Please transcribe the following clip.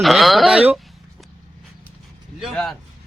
Net પટાયું. યાર.